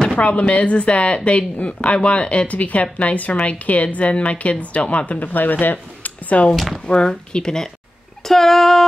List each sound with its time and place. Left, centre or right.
0.1 s speech: left
5.3 s speech: left
6.9 s speech: left; by 8.8 s centre